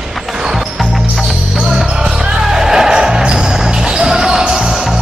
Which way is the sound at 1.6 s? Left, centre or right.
Centre.